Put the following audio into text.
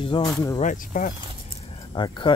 Is on the right spot. I cut.